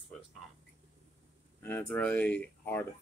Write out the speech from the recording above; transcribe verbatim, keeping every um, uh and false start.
For this comic. And it's really hard to